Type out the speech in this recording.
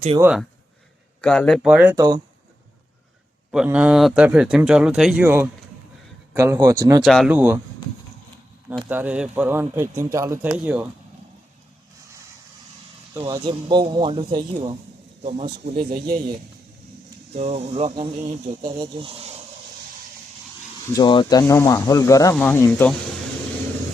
થયો. કાલે પડે તો પણ અત્યારે ફેરથી ચાલુ થઈ ગયો. કાલ હોચનો ચાલુ હો, અત્યારે પરવાન ફેરથી ચાલુ થઈ ગયો. તો આજે બહુ મોડું થઈ ગયું, તો અમે સ્કૂલે જઈએ. તો બ્લોગ કન્ટિન્યુ જોતા રહેજો. જો અત્યારનો માહોલ ગરમ એમ તો.